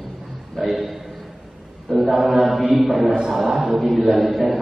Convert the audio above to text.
Baik. Tentang Nabi pernah salah mungkin dilanjutkan.